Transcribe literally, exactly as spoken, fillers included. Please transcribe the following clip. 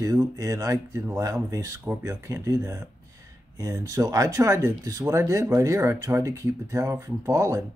To, and I didn't allow, I'm a Venus Scorpio, can't do that. And so I tried to, this is what I did right here. I tried to keep the tower from falling.